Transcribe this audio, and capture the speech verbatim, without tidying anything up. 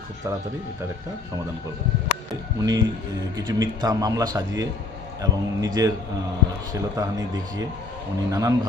খুব তাড়াতাড়ি এটার একটা সমাধান করব। উনি কিছু মিথ্যা মামলা সাজিয়ে এবং নিজের শ্লীলতাহানি দেখিয়ে উনি নানানভাবে।